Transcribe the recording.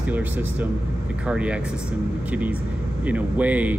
System, the cardiac system, the kidneys, in a way.